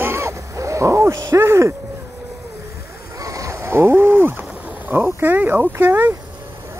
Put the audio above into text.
Oh shit. Oh, okay, okay.